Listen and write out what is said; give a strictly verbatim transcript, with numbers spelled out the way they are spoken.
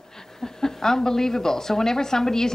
Unbelievable. So whenever somebody is